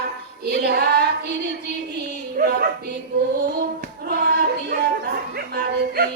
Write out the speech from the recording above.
ইলা ইরজিই রাব্বিকুম রাদিয়াতাম।